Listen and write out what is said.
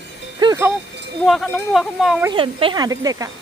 คือเขาวัวน้องวัวเขามองไปเห็นไปหาเด็กๆอ่ะ